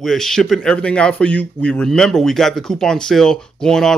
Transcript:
We're shipping everything out for you. We remember we got the coupon sale going on.